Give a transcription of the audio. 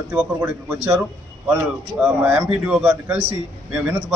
ప్రతి ఒక్కరు కూడా ఇక్కడికి వచ్చారు. వాళ్ళు ఎంపీడీఓ గారిని కలిసి మేము వినతి.